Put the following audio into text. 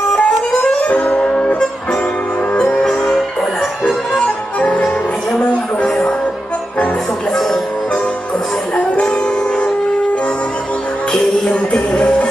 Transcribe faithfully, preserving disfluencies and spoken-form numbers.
Hola, me llaman Romeo. Es un placer conocerla. Qué bien te ves.